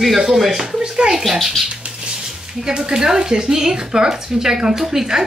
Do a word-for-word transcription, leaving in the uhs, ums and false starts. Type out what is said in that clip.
Lina, kom eens. Kom eens kijken. Ik heb een cadeautje, is niet ingepakt, want jij kan toch niet uit.